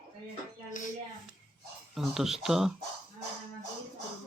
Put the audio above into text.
অন্তস্থ।